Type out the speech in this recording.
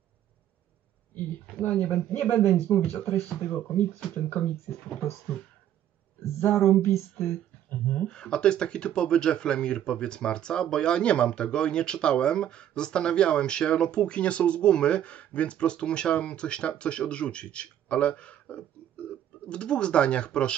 I no nie będę nic mówić o treści tego komiksu. Ten komiks jest po prostu zarąbisty. A to jest taki typowy Jeff Lemire, powiedz Marca, bo ja nie mam tego i nie czytałem. Zastanawiałem się, no półki nie są z gumy, więc po prostu musiałem coś odrzucić. Ale w dwóch zdaniach proszę.